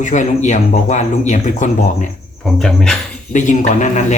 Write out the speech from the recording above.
ช่วยลุงเอี่ยมบอกว่าลุงเอี่ยมเป็นคนบอกเนี่ย ผมจำไม่ได้ ได้ยินก่อนหน้านั้นแล้